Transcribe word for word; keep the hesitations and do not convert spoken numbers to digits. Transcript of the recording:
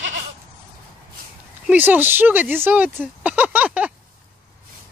Mais ils sont chauds quand ils sautent.